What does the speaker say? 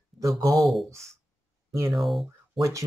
The goals, you know, what you